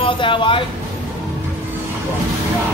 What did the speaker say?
多謝位。